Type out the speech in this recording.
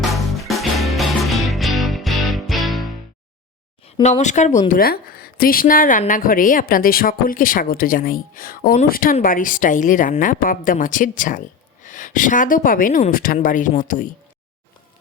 নমস্কার বন্ধুরা, তৃষ্ণার রান্নাঘরে আপনাদের সকলকে স্বাগত জানাই। অনুষ্ঠান বাড়ির স্টাইলে রান্না পাবদা মাছের ঝাল, স্বাদও পাবেন অনুষ্ঠান বাড়ির মতোই।